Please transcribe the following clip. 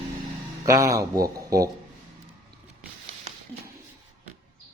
9 บวก 6